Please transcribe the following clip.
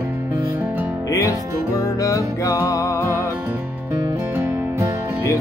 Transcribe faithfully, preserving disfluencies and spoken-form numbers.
Is the Word of God. It is.